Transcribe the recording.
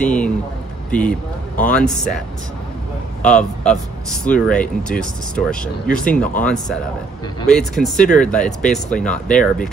Seeing the onset of slew rate induced distortion. You're seeing the onset of it. But it's considered that it's basically not there.